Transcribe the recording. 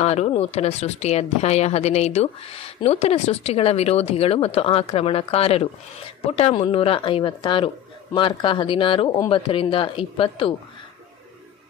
6, ನೂತನ ಸೃಷ್ಟಿ ಅಧ್ಯಾಯ 15, ನೂತನ ಸೃಷ್ಟಿಗಳ ವಿರೋಧಿಗಳು ಮತ್ತು ಆಕ್ರಮಣಕಾರರು, ಪುಟ 356. ಮಾರ್ಕ 16:9-20.